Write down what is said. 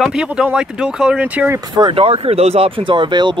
Some people don't like the dual colored interior, prefer it darker. Those options are available.